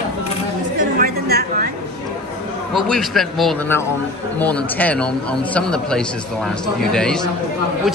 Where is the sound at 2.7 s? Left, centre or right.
Centre.